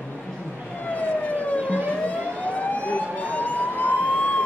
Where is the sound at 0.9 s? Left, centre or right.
Left.